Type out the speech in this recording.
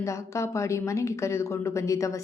ಕಾಪಾಡಿ ಮನೆಗೆ ಕರೆದುಕೊಂಡು ಬಂದಿದ್ದ.